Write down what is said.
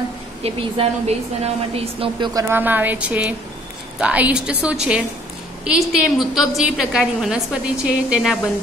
કે પીઝાનો બેઝ બનાવવા માટે ઈસ્ટનો ઉપયોગ કરવામાં આવે છે. તો આ ઈસ્ટ શું છે? ઈસ્ટ એ મૃતોપજીવી પ્રકારની વનસ્પતિ છે. તેના